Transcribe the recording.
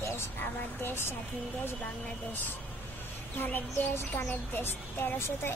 দেশ, আমার দেশ, স্বাধীন দেশ বাংলাদেশ। ধানের দেশ, গানের দেশ। 1300।